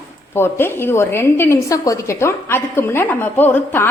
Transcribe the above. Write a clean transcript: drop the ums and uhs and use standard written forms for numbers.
போட்டு இது ஒரு 2 நிமிஷம் கொதிக்கட்டும். அதுக்கு முன்னே நம்ம இப்போ ஒரு